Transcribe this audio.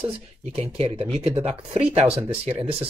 You can carry them. You can deduct 3,000 this year, and this is